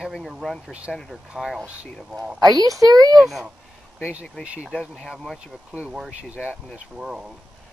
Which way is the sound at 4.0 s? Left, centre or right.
Centre.